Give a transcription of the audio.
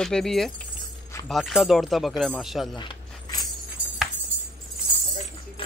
पे भी है, भागता दौड़ता बकरा है माशाअल्लाह।